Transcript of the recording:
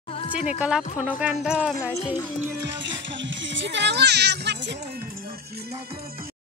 Chini club phunukgani do naidi.